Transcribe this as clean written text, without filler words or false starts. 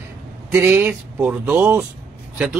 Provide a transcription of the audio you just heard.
3 por 2. O sea, tú